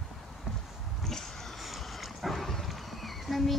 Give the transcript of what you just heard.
Nami.